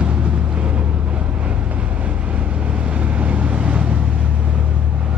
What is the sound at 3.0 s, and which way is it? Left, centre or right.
Vehicle, right.